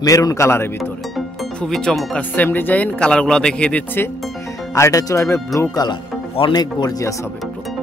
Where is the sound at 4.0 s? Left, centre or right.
Left.